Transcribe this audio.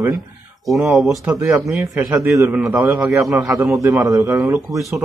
কোনো অবস্থাতেই আপনি ফেসা দিয়ে ধরবেন না, তাহলে পাখি আপনার হাতের মধ্যে মারা যাবে, কারণ এগুলো খুবই ছোট।